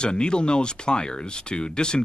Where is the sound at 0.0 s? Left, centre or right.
Left.